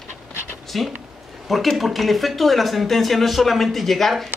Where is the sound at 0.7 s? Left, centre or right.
Centre.